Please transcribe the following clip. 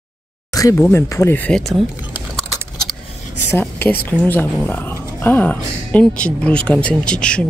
Très beau, même pour les fêtes, hein. Ça, qu'est-ce que nous avons là? Ah, une petite blouse comme ça, une petite chemise.